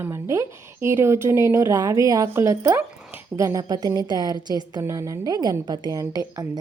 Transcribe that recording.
అండి. ఈరోజు నేను రావి ఆకులతో గణపతిని తయారు చేస్తున్నానండి. గణపతి అంటే అందరికీ.